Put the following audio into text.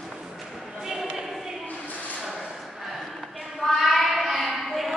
5 and 4.